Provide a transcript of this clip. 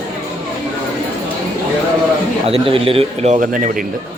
അതിന്റെ വലിയൊരു ലോകം തന്നെ ഇവിടെ ഉണ്ട്.